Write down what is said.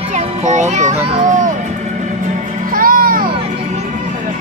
Khô tu hen.